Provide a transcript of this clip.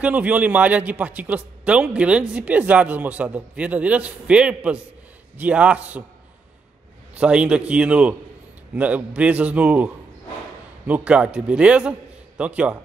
Eu não vi uma limalha de partículas tão grandes e pesadas, moçada. Verdadeiras ferpas de aço saindo aqui presas no cárter, beleza? Então aqui, ó.